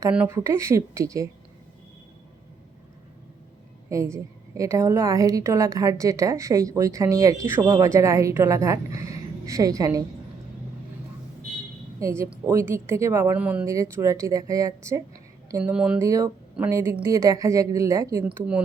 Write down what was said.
51 ফুটের শিবটিকে। এই যে এটা হলো আহিরিটোলা ঘাট, যেটা সেই ওইখানেই আর কি, শোভাবাজার আহিরিটোলা ঘাট, সেইখানেই। এই যে ওই দিক থেকে বাবার মন্দিরের চূড়াটি দেখা যাচ্ছে, কিন্তু মন্দিরেও মানে এদিক দিয়ে দেখা যায় গ্রিল দেয়া, কিন্তু।